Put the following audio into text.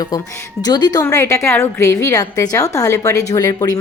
এরকম। যদি তোমরা এটাকে আরও গ্রেভি রাখতে চাও তাহলে পরে ঝোলের পরিমাণ।